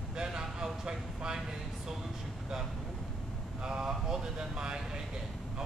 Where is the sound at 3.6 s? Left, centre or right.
Centre.